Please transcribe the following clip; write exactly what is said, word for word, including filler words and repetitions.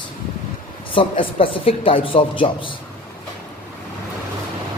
Some specific types of jobs.